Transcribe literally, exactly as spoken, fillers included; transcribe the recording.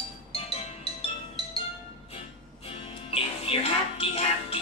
If you're happy, happy.